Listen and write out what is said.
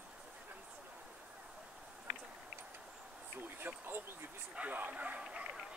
So, ich habe auch einen gewissen Plan.